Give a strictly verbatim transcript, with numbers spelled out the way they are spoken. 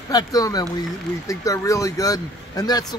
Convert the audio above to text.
Respect them, and we, we think they're really good, and, and that's